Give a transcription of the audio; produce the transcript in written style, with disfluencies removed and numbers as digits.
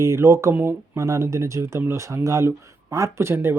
లోకము, మన అనుదిన జీవితంలో సంఘాలు మార్పు చెందే.